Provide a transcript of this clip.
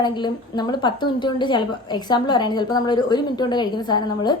ആണെങ്കിലും നമ്മൾ 10 മിനിറ്റ് കൊണ്ട് ചിലപ്പോൾ, എക്സാമ്പിൾ പറയുകയാണെങ്കിൽ ചിലപ്പോൾ നമ്മളൊരു 1 മിനിറ്റ് കൊണ്ട് കഴിക്കുന്ന സാധനം നമ്മൾ